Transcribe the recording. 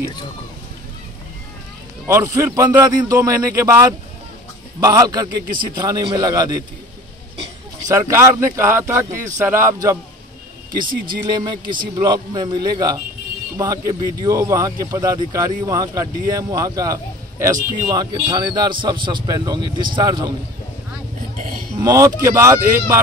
है और फिर 15 दिन 2 महीने के बाद बहाल करके किसी थाने में लगा देती है। सरकार ने कहा था कि शराब जब किसी जिले में किसी ब्लॉक में मिलेगा तो वहाँ के बीडीओ, वहाँ के पदाधिकारी, वहाँ का डीएम, वहाँ का एसपी, वहाँ के थानेदार सब सस्पेंड होंगे, डिस्चार्ज होंगे। मौत के बाद एक बार।